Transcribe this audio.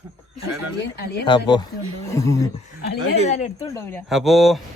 അപ്പോ.